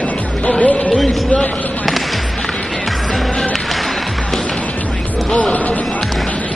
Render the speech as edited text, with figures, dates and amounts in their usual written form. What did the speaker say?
Go, go, stop.